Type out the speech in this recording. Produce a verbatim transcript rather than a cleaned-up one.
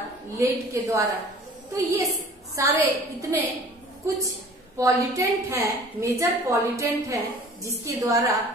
Lead के द्वारा। तो ये सारे इतने कुछ पॉल्यूटेंट हैं, मेजर पॉल्यूटेंट हैं, जिसके द्वारा।